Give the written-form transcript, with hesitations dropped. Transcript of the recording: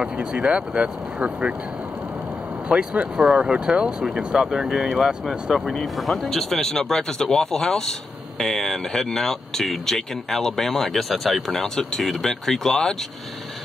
If you can see that, but that's perfect placement for our hotel, so we can stop there and get any last minute stuff we need for hunting. Just finishing up breakfast at Waffle House and heading out to Jakin, Alabama. I guess that's how you pronounce it, to the Bent Creek Lodge.